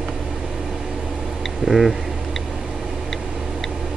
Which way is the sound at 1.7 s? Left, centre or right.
Centre.